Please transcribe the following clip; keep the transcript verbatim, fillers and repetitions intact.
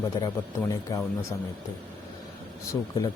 ഒമ്പതര പത്ത് മണിയൊക്കെ ആവുന്ന സമയത്ത് സൂക്കിലൊക്കെ.